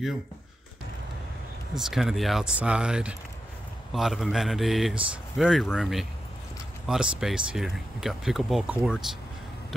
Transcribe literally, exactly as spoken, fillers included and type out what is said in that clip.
You. This is kind of the outside. A lot of amenities, very roomy. A lot of space here. You got pickleball courts,